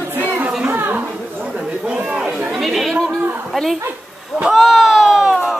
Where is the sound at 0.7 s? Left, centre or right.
Right.